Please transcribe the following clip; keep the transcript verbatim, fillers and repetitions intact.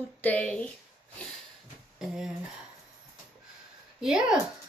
Day. And yeah.